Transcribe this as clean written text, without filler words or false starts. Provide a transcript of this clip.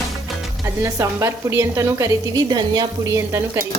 ಅದನ್ನು ಸಾಂಬಾರು ಪುಡಿ ಅಂತಲೂ ಕರಿತೀವಿ, ಧನಿಯಾ ಪುಡಿ ಅಂತಲೂ ಕರಿತೀವಿ.